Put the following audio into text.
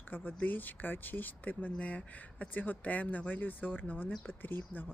Водичка, очисти мене від цього темного, ілюзорного, непотрібного.